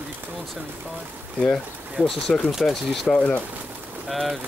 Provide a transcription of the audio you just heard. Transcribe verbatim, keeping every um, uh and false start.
seventy-four, seventy-five. Yeah? Yeah. What's the circumstances you're starting up? Uh,